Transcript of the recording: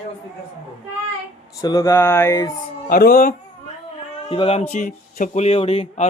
चलो गाईज, अरो ही बघा आमची छकुली एवढी.